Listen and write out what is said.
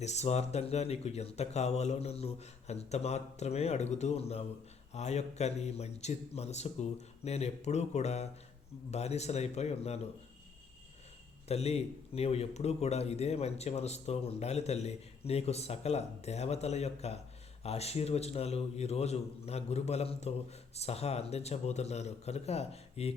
నిస్వార్థంగా నీకు ఎంత కావాలో నన్ను అంత మాత్రమే అడుగుతూ ఉన్నావు. ఆ యొక్క నీ మంచి మనసుకు నేను ఎప్పుడూ కూడా బానిసనైపోయి ఉన్నాను. తల్లి, నీవు ఎప్పుడూ కూడా ఇదే మంచి మనసుతో ఉండాలి తల్లి. నీకు సకల దేవతల యొక్క ఆశీర్వచనాలు ఈరోజు నా గురుబలంతో సహా అందించబోతున్నాను. కనుక ఈ